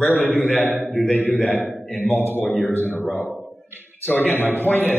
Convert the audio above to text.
Rarely do they do that in multiple years in a row. So again, my point